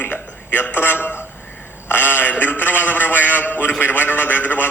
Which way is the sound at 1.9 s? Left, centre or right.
Left.